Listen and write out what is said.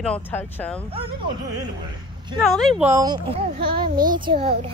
Don't touch them. They're gonna do it anyway. No, they won't. I want me to hold.